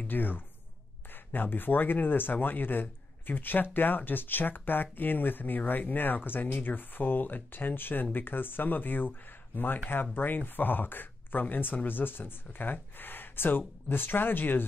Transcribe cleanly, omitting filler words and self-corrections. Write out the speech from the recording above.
Do. Now, before I get into this, I want you to, if you've checked out, just check back in with me right now because I need your full attention because some of you might have brain fog from insulin resistance, okay? So the strategy is